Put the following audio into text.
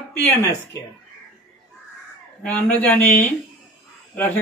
PM square. আমরা জানি।